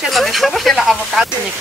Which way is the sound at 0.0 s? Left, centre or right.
Centre.